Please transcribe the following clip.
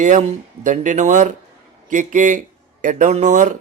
M Dandinavar, KK Yaddannavar.